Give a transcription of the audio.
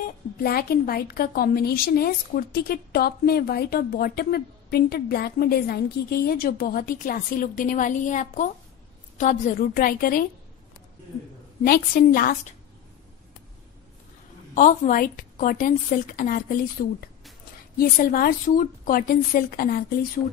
Black and white का combination है। इस कुर्ती के टॉप में व्हाइट और बॉटम में प्रिंटेड ब्लैक में डिजाइन की गई है, जो बहुत ही क्लासी लुक देने वाली है आपको, तो आप जरूर ट्राई करें। Next and last off white cotton silk Anarkali suit. ये salwar suit cotton silk Anarkali suit.